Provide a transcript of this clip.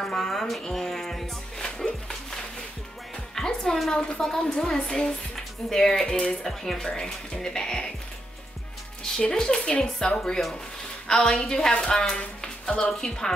Mom, and I just want to know what the fuck I'm doing, sis. There is a pamper in the bag. Shit is just getting so real. Oh, and you do have a little coupon.